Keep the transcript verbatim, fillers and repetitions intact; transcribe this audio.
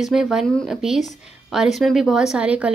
इसमें one piece और इसमें भी बहुत सारे कलर।